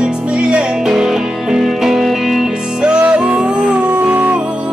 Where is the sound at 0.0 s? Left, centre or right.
Centre.